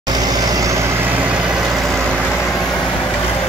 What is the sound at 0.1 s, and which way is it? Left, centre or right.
Vehicle, right.